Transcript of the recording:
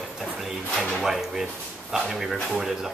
Definitely came away with, I think we recorded like